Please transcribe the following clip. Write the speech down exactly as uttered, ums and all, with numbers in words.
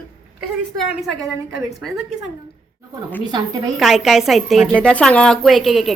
कसं दिसतोय आम्ही सगळ्यांनी कमेंट्समध्ये नक्की सांगा. नको नको, मी सांगते बाई. काय काय साहित्य घेतलं त्या सांगा काकू, एक एक एक एक.